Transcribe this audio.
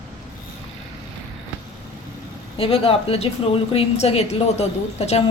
हे बघा, आपलं जे फुल क्रीमचं घेतलं होतं दूध, त्याच्यामुळे.